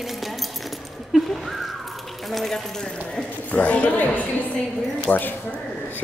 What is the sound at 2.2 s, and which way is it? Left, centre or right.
Speech, centre.